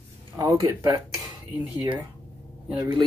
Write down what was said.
I'll get back in here. I'm going to release.